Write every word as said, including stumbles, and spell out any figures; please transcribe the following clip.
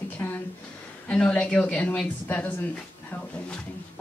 We can, and not let guilt get in the way, because that doesn't help anything.